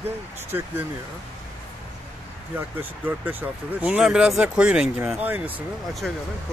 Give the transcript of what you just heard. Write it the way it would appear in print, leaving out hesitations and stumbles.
Çiçekleniyor. Yaklaşık 4-5 haftada Bunlar biraz daha koyu rengi mi? Aynısının Açelya'nın.